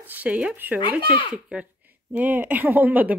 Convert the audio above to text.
Şey yap şöyle çek çek. Ne olmadı.